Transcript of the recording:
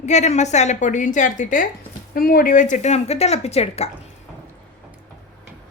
ഗരം മസാലപ്പൊടിയും ചേർത്തിട്ട് മൂടി വെച്ചിട്ട് നമുക്ക് തിളപ്പിച്ചെടുക്കാം.